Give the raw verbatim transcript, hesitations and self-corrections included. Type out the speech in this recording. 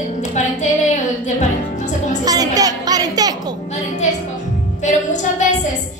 De parentele o de, de no sé cómo se dice. Parente, parentesco. Parentesco. Pero muchas veces.